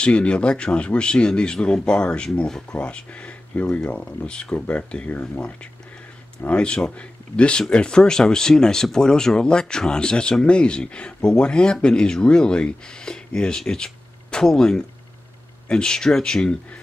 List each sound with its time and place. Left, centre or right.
0.0 s a man's voice: left
6.4 s a man's voice: left